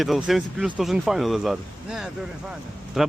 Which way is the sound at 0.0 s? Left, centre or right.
Centre.